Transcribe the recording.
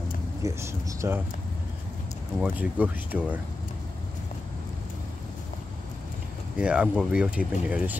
Get some stuff. I went to the grocery store. Yeah, I'm going to videotape in there. This